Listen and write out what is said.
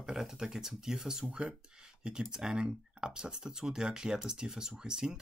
Vorbereitet, da geht es um Tierversuche. Hier gibt es einen Absatz dazu, der erklärt, was Tierversuche sind.